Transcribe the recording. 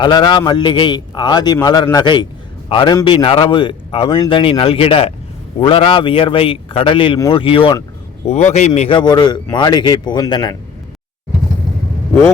அலரா மல்லிகை ஆதி மலர் நகை அரும்பி நறவு அவிழ்ந்தணி நல்கிட உளரா வியர்வை கடலில் மூழ்கியோன் உவகை மிக ஒரு மாளிகை புகுந்தனன்.